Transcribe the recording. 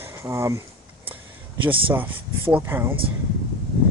Just 4 pounds.